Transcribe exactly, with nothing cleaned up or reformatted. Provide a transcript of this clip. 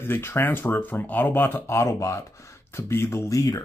They transfer it from Autobot to Autobot to be the leader.